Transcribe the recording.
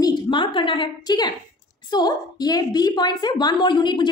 Mark करना है, ठीक है। सो ये बी पॉइंट से 1 मोर यूनिट मुझे।